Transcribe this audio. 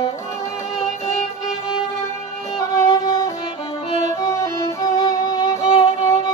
(no speech)